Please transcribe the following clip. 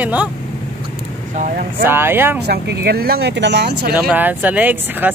No? Sayang. Sayang. Isang kikigan lang eh, tinamaan sa Tinamaan sa legs, saka.